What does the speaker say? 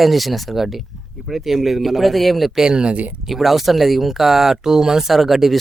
చేసిన సార్ గడ్డి. ఇప్పుడైతే ఏం లేదు మళ్ళీ? ఇప్పుడైతే ఏం లేదు, ప్లేన్ ఉన్నది. ఇప్పుడు అవసరం లేదు. ఇంకా 2 మంత్స్ సార్ గడ్డి.